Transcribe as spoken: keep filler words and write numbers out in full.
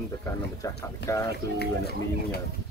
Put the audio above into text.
ទៅកាន់ម្ចាស់ថវិកាគឺអ្នកមីង។